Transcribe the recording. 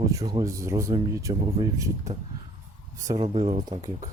Чогось зрозуміти або вивчити. Так. Все робили отак, як.